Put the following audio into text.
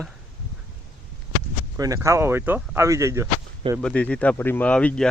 કોઈને ખાવા હોય તો આવી જજો. બધી સીતાફળીમાં આવી ગયા.